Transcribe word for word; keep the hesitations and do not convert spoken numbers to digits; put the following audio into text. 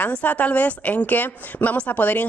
Tal vez en que vamos a poder.